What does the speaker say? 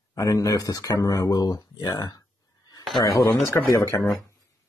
I don't know if this camera will, yeah. Alright, hold on, let's grab the other camera.